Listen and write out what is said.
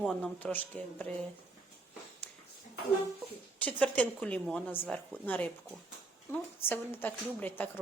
Лимоном трошки четвертинку лимона зверху на рибку. Ну, це вони так люблять, так.